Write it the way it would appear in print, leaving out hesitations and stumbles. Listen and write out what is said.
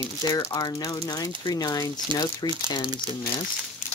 There are no 939s, no 310s in this.